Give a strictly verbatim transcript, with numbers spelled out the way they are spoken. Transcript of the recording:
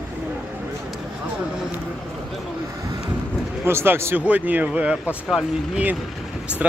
Ось так сьогодні в пасхальні дні.